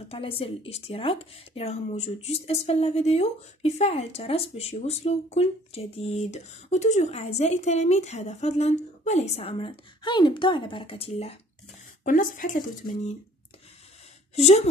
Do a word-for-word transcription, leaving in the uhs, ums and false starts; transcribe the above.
على زر الاشتراك اللي راه موجود juste أسفل la vidéo، ويفعل الجرس باش يوصلوا كل جديد. و toujours أعزائي التلاميذ، هذا فضلا وليس امرا. هاي نبدأ على بركة الله. قلنا صفحة ثلاثة وثمانين. Je.